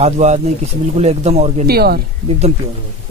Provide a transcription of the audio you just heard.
खाद वाद नहीं किसी, बिल्कुल एकदम ऑर्गेनिक, प्योर, एकदम प्योर।